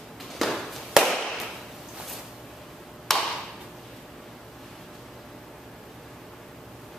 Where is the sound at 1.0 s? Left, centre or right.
Centre.